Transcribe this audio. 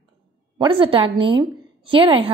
What is the tag name? Here I